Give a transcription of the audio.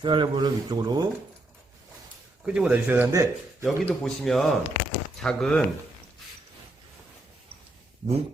QR 레버를 위쪽으로 끄집어 내주셔야 되는데, 여기도 보시면 작은